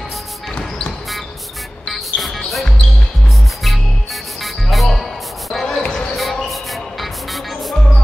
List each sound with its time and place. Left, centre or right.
1.9 s music: centre
3.6 s music: centre
5.8 s basketball bounce: centre
6.1 s music: centre